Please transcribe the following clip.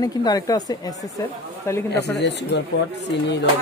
কিন্তু আরেকটা আছে এসএস এর, তাহলে কিন্তু আপনারা সুগার পট, চিনি, লবণ।